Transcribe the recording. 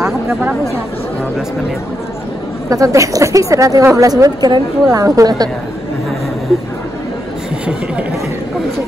Berapa lama istirahat? 15 menit. Nonton teater istirahat 15 menit, kirain pulang. Iya. Kok bisa?